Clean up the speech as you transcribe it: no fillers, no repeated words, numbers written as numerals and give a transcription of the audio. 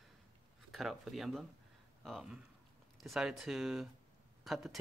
Cut out for the emblem. Decided to cut the